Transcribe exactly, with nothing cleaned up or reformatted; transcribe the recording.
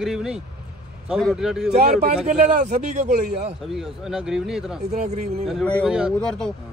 गरीब नहीं, सब रोटी राटी। चार पांच किले दा सभी के कोल ही आ। सभी इतना गरीब नहीं, इतना इतना गरीब नहीं। रोटी उधर तो।